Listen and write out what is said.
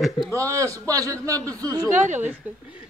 Ну, а собачок нам Не ударилась хоть?